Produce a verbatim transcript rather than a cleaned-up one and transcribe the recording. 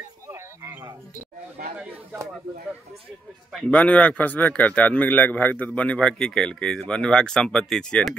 One विभाग फंसबे करतै, आदमीके लए कऽ भागतै तऽ वन विभाग की केलकै? वन विभाग सम्पत्ति छियै।